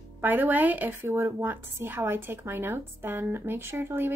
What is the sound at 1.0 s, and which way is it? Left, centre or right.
Speech, right.